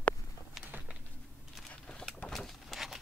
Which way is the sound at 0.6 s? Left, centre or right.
Centre.